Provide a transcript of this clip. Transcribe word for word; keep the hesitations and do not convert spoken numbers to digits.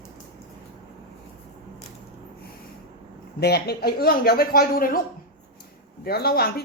แดดนี่ไอ้เอื้องเดี๋ยวไปคอยดูหน่อยลูก เดี๋ยวระหว่างพี่